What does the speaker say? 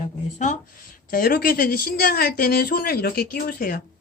해서 자, 이렇게 해서 이제 신장할 때는 손을 이렇게 끼우세요.